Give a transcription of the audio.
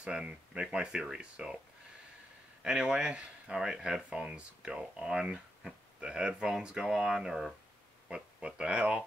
And make my theories. So anyway, alright, headphones go on. The headphones go on, or what the hell?